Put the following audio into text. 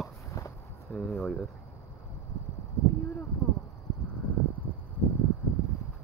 Can you like this? Beautiful.